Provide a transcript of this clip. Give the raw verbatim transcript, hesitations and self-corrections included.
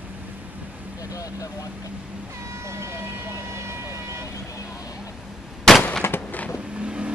Yeah, go ahead, seven one.